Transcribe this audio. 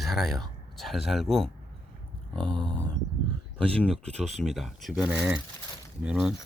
살아요. 잘 살고 번식력도 좋습니다. 주변에 보면은.